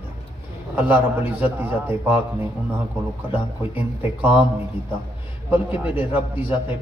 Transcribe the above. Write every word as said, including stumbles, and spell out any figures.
अल्लाह रब्बुल इज़्ज़त दी ज़ात पाक ने उन्हां कोलों कदां कोई इंतकाम नहीं कीता, बल्कि मेरे रब दी ज़ात।